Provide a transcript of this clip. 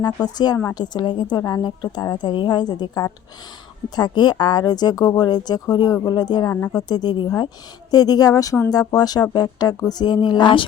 করছি। আর মাটির চুলায় কিন্তু রান্না একটু তাড়াতাড়ি হয় যদি কাঠ থাকে, আর ওই যে গোবরের যে খড়ি ওইগুলো দিয়ে রান্না করতে দেরি হয়। তো এদিকে আবার সন্ধ্যা পর সব ব্যাগটা গুছিয়ে নিলাম।